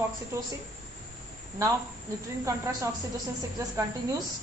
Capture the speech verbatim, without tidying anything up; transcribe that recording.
Oxytocin. Now uterine contraction, oxytocin secretion continues.